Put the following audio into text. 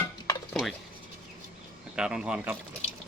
โอ้ย อากาศร้อนๆครับ